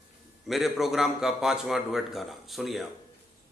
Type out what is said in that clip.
मेरे प्रोग्राम का पांचवा डुएट गाना सुनिए आप।